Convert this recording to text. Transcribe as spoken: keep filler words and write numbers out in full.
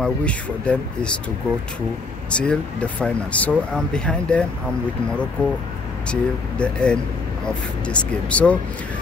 My wish for them is to go through till the final. So I'm behind them. I'm with Morocco till the end of this game. So.